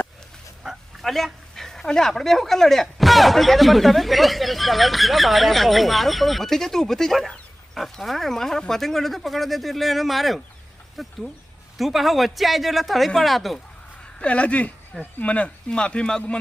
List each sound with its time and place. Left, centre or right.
0.6 s dog: centre
1.1 s speech: centre
14.2 s speech: left